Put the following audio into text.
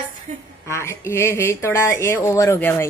हाँ, ये थोड़ा ये ओवर हो गया भाई.